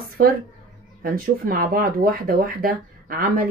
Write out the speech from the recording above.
أصفر. هنشوف مع بعض واحدة واحدة عمل.